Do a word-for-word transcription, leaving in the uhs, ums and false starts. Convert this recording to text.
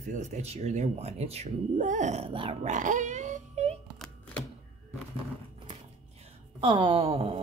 Feels that you're their one and true love, all right? Oh.